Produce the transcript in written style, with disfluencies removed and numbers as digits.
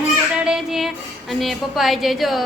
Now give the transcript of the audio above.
ચોટાડે છે અને પપ્પા આવી જજો.